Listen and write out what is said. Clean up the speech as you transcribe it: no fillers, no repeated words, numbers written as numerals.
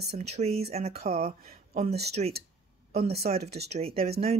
Some trees and a car on the street, on the side of the street. There is no